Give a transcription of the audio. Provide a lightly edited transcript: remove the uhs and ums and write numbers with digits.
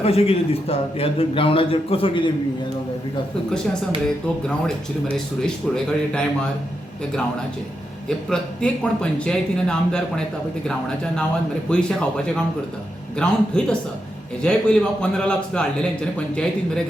कशें कितें दिसता ह्या ग्रावंडाचेर कसो कितें हें जावंक जाय विकास? कशें आसा मरे, तो ग्रावंड एक्चुली मरे सुरेश पडळेकाराच्या टायमार त्या ग्रावंडाचे हे प्रत्येक कोण पंचायतीन आनी आमदार कोण येता पळय, ते ग्रावंडाच्या नांवान मरे पयशे खावपाचें काम करता. ग्रावंड थंयच आसा. हेज्याय पयलीं बाबा 15 लाख सुद्दां हाडलेले हेंच्यांनी पंचायतीन मरे.